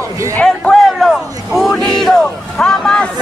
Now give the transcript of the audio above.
El pueblo unido jamás.